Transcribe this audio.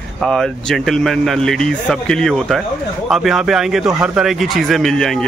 Gentleman and ladies सबके लिए होता है। आप यहाँ पे आएंगे तो हर तरह की चीज़ें मिल जाएंगी।